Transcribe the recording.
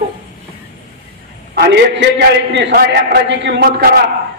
आणि 140 नी 11.5ची किंमत करा.